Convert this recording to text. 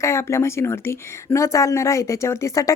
काय आपल्या मशीनवरती न चालणार आहे त्याच्यावरती सटक.